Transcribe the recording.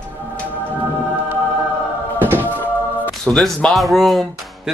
So this is my room.